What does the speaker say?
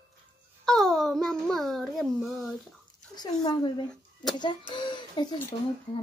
Oh, mi amor, qué hermoso. Es un bebé. Este es como.